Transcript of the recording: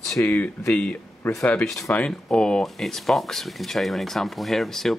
to the refurbished phone or its box. We can show you an example here of a sealed